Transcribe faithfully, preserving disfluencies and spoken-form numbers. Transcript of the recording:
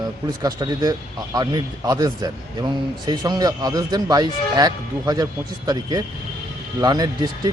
Police কাস্টাডিতে আ- আ- নির- আদেশ দেন এবং সেই সঙ্গে আদেশ দেন বাইশ এক দু হাজার পঁচিশ তারিখে লার্নেড ডিস্ট্রিক্ট।